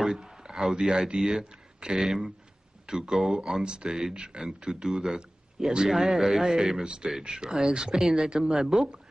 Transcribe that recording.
How the idea came to go on stage and to do that really very famous stage show. I explained that in my book.